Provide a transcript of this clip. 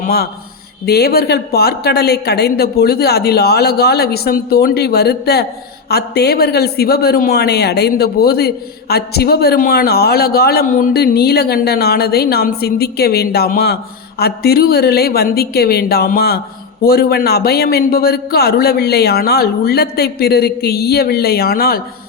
தேவர்கள் பாற்கடலை கடைந்த பொழுது அதில் ஆலகால விஷம் தோன்றி வருத்த அத்தேவர்கள் சிவபெருமானை அடைந்த போது அச்சிவபெருமான் ஆலகாலம் உண்டு நீலகண்டனானதை நாம் சிந்திக்க வேண்டாமா? அத்திருவருளை வந்திக்க வேண்டாமா? ஒருவன் அபயம் என்பவருக்கு அருளவில்லையானால், உள்ளத்தை பிறருக்கு ஈயவில்லையானால்,